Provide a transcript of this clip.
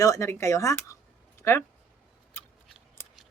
Gawa na rin kayo, ha? Okay?